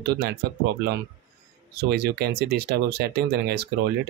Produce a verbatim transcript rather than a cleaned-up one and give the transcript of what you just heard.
Bluetooth network problem. So as you can see this type of setting, then guys scroll it.